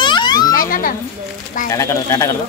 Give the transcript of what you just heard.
ଟାଟା କରିଦବ, ଟାଟା କରିଦବ।